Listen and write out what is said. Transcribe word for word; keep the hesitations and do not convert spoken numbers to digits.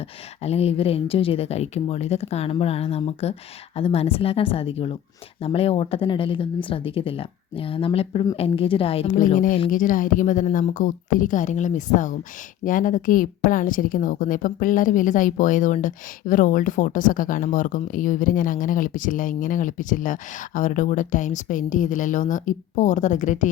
അല്ലെങ്കിൽ ഇവർ എൻജോയ് ചെയ്ത് കഴിക്കുമ്പോൾ, ഇതൊക്കെ കാണുമ്പോഴാണ് നമുക്ക് അത് മനസ്സിലാക്കാൻ സാധിക്കുകയുള്ളൂ. നമ്മളീ ഓട്ടത്തിനിടയിൽ ഇതൊന്നും ശ്രദ്ധിക്കത്തില്ല. നമ്മളെപ്പോഴും എൻഗേജ്ഡ് ആയിരിക്കും. ഇങ്ങനെ എൻഗേജ്ഡ് ആയിരിക്കുമ്പോൾ തന്നെ നമുക്ക് ഒത്തിരി കാര്യങ്ങൾ മിസ്സാകും. ഞാനതൊക്കെ ഇപ്പോഴാണ് ശരിക്കും നോക്കുന്നത്. ഇപ്പം പിള്ളേർ വലുതായി പോയതുകൊണ്ട് ഇവർ ഓൾഡ് ഫോട്ടോസൊക്കെ കാണുമ്പോൾ ഓർക്കും, അയ്യോ ഇവരെ ഞാൻ അങ്ങനെ കളിപ്പിച്ചില്ല, ഇങ്ങനെ കളിപ്പിച്ചില്ല, അവരുടെ കൂടെ ടൈം സ്പെൻഡ് ചെയ്തില്ലല്ലോ എന്ന് ഇപ്പോൾ ഓർത്ത് റിഗ്രറ്റ്.